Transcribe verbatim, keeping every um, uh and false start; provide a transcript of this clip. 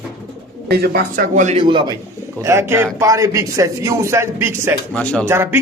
এই যে বাচ্চা কোয়ালিটি গুলা ভাই, একেবারে big size, you size, big size. মাশাআল্লাহ। যারা বিগ।